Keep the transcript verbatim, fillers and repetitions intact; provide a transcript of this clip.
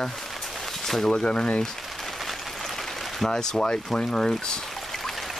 Let's take a look underneath. Nice white clean roots.